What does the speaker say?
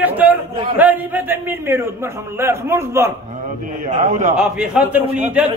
يحضر راني بدل من ميرود مرحم الله يرحمه الكبر. هذه عوده في خاطر وليدات.